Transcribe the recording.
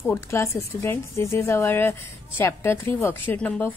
Fourth class students, this is our chapter 3 worksheet number.